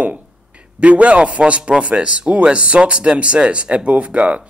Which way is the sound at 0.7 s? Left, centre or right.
Right.